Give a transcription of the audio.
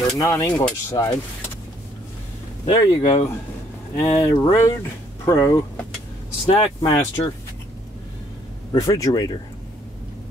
Or non-English side. There you go. A Road Pro Snackmaster refrigerator.